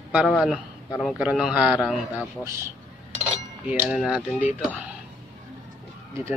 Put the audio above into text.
Para ano, para magkaroon ng harang. Tapos i-ano natin dito. Dito.